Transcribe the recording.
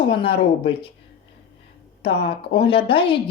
Вона робить? Так, оглядає.